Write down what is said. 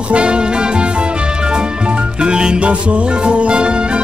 Lindos ojos.